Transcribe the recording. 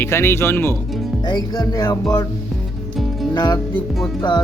এখানেই জন্ম? এইখানে আমার নাতি পোতা।